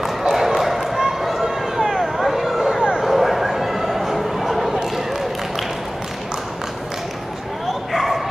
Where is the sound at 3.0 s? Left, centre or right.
Centre.